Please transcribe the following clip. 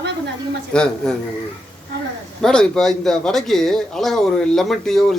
கொஞ்சம் அதிகமாக சேர்த்து. அவ்வளோதான் சார். மேடம், இப்போ இந்த வடைக்கு அழகாக ஒரு லெமன் டீயோ ஒரு